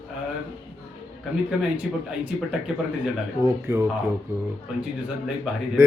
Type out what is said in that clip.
कमीत कमी 80% पर्यंत रिझल्ट आले. Okay okay okay 25 दिवसात लई भारी.